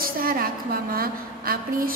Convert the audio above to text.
સ્વચ્છતા રાખવામાં આપણી.